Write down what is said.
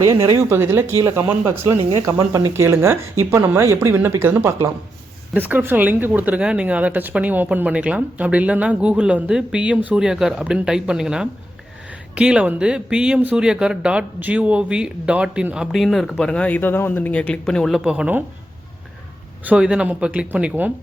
நிறைவு பகுதியில் கீழே கமெண்ட் பாக்ஸில் நீங்கள் கமெண்ட் பண்ணி கேளுங்க. இப்போ நம்ம எப்படி விண்ணப்பிக்கிறதுன்னு பார்க்கலாம். டிஸ்கிரிப்ஷன் லிங்க் கொடுத்துருக்கேன், நீங்கள் அதை டச் பண்ணி ஓப்பன் பண்ணிக்கலாம். அப்படி இல்லைன்னா கூகுளில் வந்து PM Surya Ghar அப்படின்னு டைப் பண்ணிங்கன்னா கீழே வந்து pmsuryaghar.gov.in அப்படின்னு இருக்குது பாருங்கள். இதை தான் வந்து நீங்கள் கிளிக் பண்ணி உள்ளே போகணும். ஸோ இதை நம்ம இப்போ கிளிக் பண்ணிக்குவோம்.